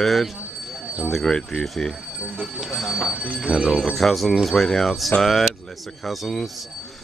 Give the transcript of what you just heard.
And the great beauty. And all the cousins waiting outside, lesser cousins.